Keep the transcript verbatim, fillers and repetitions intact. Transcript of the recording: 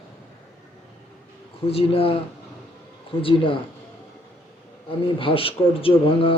খুঁজি না, খুঁজি না আমি ভাস্কর্য ভাঙা।